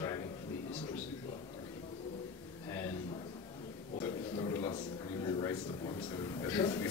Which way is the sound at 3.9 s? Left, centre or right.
Centre.